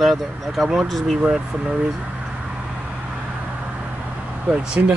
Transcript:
Leather. Like, I won't just be red for no reason. Like, she